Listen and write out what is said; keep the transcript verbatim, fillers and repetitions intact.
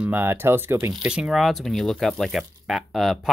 Uh, telescoping fishing rods when you look up like a, a